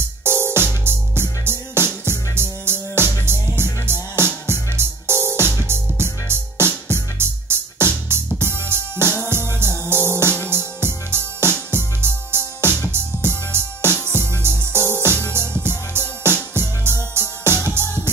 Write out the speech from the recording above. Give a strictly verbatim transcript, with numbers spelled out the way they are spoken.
We'll get together and hang out. No, no. So let's go to the back of the club.